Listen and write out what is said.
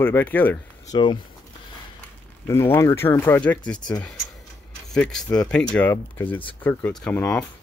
Put it back together. So then the longer term project is to fix the paint job because its clear coat's coming off.